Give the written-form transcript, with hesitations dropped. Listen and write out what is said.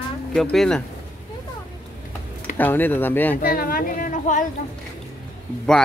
¿Qué opina? Está bonito también. Esta nada más tiene una falta. Va.